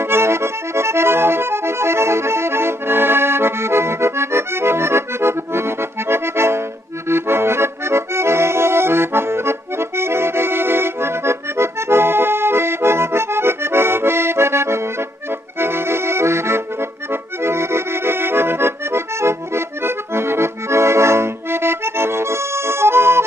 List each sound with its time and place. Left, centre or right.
0.0 s accordion: right